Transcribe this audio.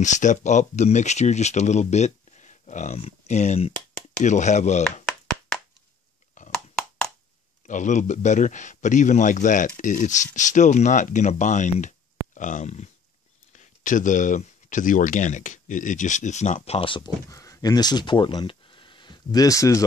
Step up the mixture just a little bit, and it'll have a little bit better. But even like that, it's still not going to bind to the organic. It's not possible. And this is Portland. This is